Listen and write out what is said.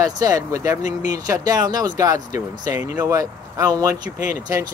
That said, with everything being shut down, that was God's doing, saying, you know what, I don't want you paying attention.